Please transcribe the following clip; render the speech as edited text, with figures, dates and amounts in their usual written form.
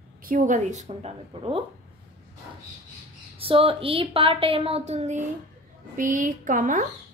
క్యూగా తీసుకుంటాం ఇప్పుడు. సో ఈ పార్ట్ ఏమవుతుంది? P comma.